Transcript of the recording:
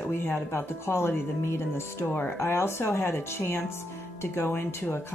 We had about the quality of the meat in the store. I also had a chance to go into a